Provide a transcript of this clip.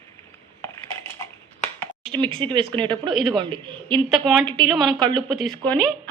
next మిక్సీకి వేసుకునేటప్పుడు ఇదిగోండి ఇంత క్వాంటిటీలో మనం కళ్ళుప్పు తీసుకొని